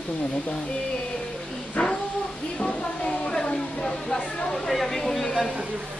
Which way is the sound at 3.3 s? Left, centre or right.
Centre.